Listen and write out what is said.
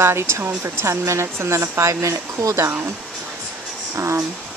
Body tone for 10 minutes and then a 5-minute cool down.